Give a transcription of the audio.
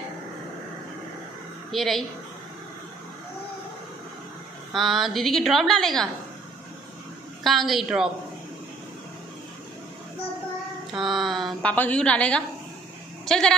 ये रही। हाँ दीदी की ड्रॉप डालेगा? कहाँ गई ड्रॉप? हाँ पापा क्यों डालेगा? चल जरा।